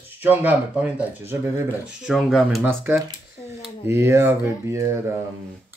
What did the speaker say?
Ściągamy, pamiętajcie, żeby wybrać, ściągamy maskę. Ja wybieram.